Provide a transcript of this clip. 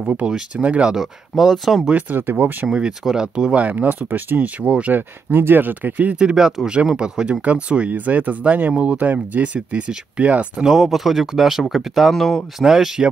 Вы получите награду. Молодцом, быстро ты, в общем, мы ведь скоро отплываем. Нас тут почти ничего уже не держит. Как видите, ребят, уже мы подходим к концу. И за это задание мы лутаем 10 тысяч пиастров. Снова подходим к нашему капитану. Знаешь, я